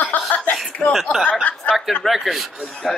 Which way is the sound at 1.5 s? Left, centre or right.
Left.